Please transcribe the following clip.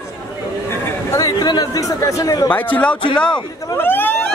अरे इतने नजदीक से कैसे ले लो भाई, चिल्लाओ चिल्लाओ।